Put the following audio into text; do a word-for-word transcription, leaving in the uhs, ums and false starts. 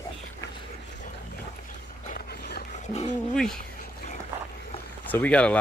Ooh-wee. So we got a lot.